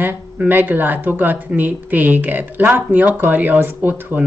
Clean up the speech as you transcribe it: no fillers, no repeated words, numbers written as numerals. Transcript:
Meglátogatni téged. Látni akarja az otthon.